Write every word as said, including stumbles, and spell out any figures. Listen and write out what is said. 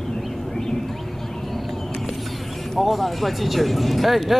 Oh, hold on, it's my teacher. Hey, hey.